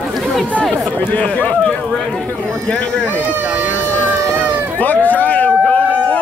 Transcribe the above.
We did it. Get ready. Get ready. Fuck China, we're going to war.